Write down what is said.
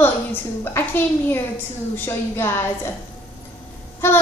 Hello YouTube, I came here to show you guys. Hello.